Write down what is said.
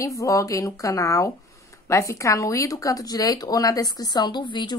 Tem vlog aí no canal. Vai ficar no i do canto direito ou na descrição do vídeo.